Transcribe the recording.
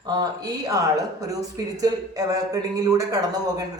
ഈ ആള് ഒരു സ്പിരിച്വൽ അവേക്കണിങ്ങിലൂടെ കടന്നു പോകേണ്ട.